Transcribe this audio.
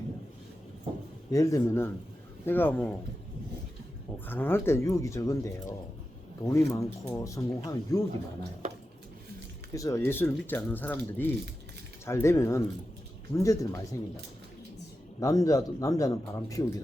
예를 들면은 내가 뭐 가난할 때는 유혹이 적은데요. 돈이 많고 성공하면 유혹이 많아요. 그래서 예수를 믿지 않는 사람들이 잘 되면 문제들이 많이 생긴다고요. 남자는 바람 피우기도.